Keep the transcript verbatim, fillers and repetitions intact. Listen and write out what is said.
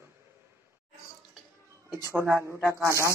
এই ছোলা আলুটা কাটা।